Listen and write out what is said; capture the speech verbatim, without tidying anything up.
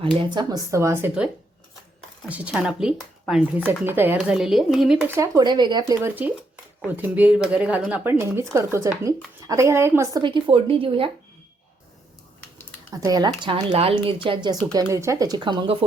आल्याचा मस्त वास येतोय. अशी छान आपली पांढरी चटणी तयार झालेली आहे. नेहमीपेक्षा थोड्या वेगळ्या फ्लेवरची, कोथिंबीर वगैरे घालून आपण नेहमीच करतो चटणी. आता ह्याला एक मस्तपैकी फोडणी देऊया. आता याला छान लाल मिरच्या, ज्या सुक्या मिरच्या, त्याची खमंग.